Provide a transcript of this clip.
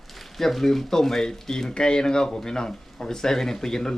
เกือบลืมต้มไอ้ตีนไก่นะครับผมพี่น้องเอาไปใส่ไว้ในตู้เย็น.